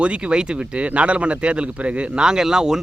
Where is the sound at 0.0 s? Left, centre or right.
Right.